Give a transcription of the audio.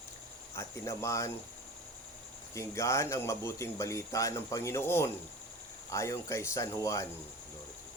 Atin naman pakinggan ang mabuting balita ng Panginoon ayon kay San Juan.